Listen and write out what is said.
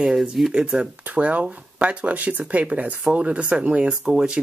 It's a 12 by 12 sheets of paper that's folded a certain way and scored. She